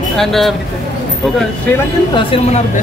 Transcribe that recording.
And everything. Okay. Because Sri Lankan cinnamon are best.